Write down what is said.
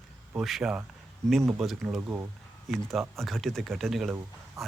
ಬಹುಶಃ ನಿಮ್ಮ ಬದುಕಿನೊಳಗೂ ಇಂಥ ಅಘಟಿತ ಘಟನೆಗಳು.